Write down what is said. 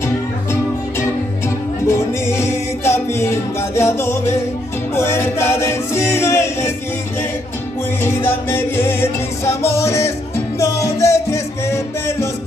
Bonita finca de adobe, puerta de encino y mezquite, cuídame bien mis amores, no dejes que me los